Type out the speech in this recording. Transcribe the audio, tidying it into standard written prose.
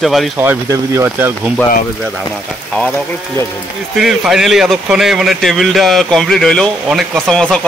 পারি সবাই ভিতরে ভিতরে হচ্ছে আর ঘুম পাড়া হবে যা ধামাকা, খাওয়া দাওয়া করে পুরো ঘুম। মিস্ত্রির ফাইনালি এতক্ষণে মানে টেবিলটা কমপ্লিট হইলো, অনেক কষা মশা।